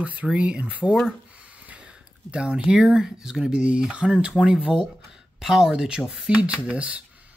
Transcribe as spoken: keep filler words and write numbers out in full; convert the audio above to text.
Three, and four. Down here is gonna be the hundred twenty volt power that you'll feed to this.